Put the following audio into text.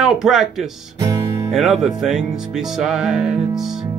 Malpractice and other things besides.